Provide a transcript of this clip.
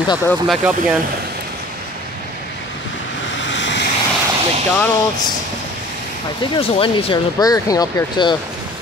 About to open back up again. McDonald's. I think there's a Wendy's here. There's a Burger King up here too.